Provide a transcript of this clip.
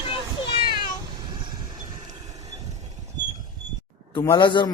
तुम्हाला जर.